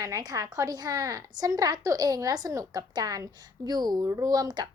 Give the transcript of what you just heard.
นะคะ ข้อที่ 5 ฉันรักตัวเองและสนุกกับการอยู่ร่วมกับ